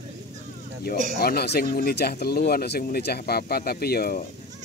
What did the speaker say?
Yo ono sing muni cah telu, ono sing muni cah papat, tapi yo.